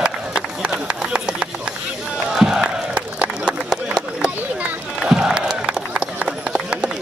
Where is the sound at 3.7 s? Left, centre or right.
Centre.